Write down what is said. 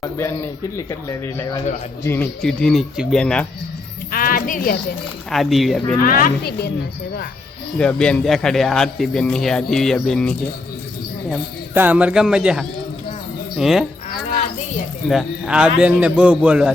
બેન ની કેટલી કટલેરી લાવ્યા છે? આ ઝીણી ઝીણી બેન આ. આ દિવ્યાબેન. આ દિવ્યા બેન. આ આરતી બેન છે જો આ. જો બેન દેખાડે, આ આરતી બેન ની છે, આ દિવ્યા બેન ની છે. એમ તા અમારા ગામમાં જ્યાં હે. આ દિવ્યાબેન. લે, આ બેન ને બહુ બોલવા.